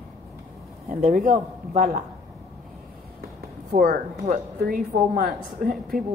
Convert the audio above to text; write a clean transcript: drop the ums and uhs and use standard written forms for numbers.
And there we go. Voila. For what, 3-4 months, people